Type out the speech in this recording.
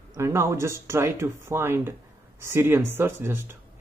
And now just try to find Siri and search. Just